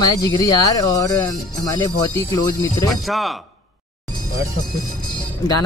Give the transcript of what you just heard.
हमारे जिगरी यार और हमारे बहुत ही क्लोज मित्र। अच्छा। और सब कुछ। गाना।